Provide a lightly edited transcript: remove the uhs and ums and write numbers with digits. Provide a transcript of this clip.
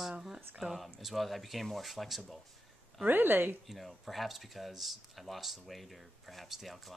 Wow, that's cool. As well as I became more flexible. Really? You know, perhaps because I lost the weight or perhaps the alkali.